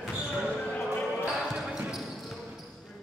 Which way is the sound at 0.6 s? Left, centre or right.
Centre.